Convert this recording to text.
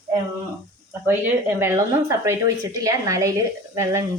അപ്പോൾ അതിൽ വെള്ളമൊന്നും സെപ്പറേറ്റ് ഒഴിച്ചിട്ടില്ല, എന്നാലും അതിൽ വെള്ളം ഉണ്ട്.